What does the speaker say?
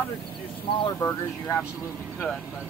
Wanted to do smaller burgers, you absolutely could, but